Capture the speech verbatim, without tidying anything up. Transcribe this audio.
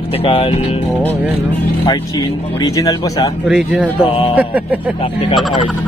Tactical Oo, yan, no. Archin. Original, boss, ha? Original to. Oo, tactical art.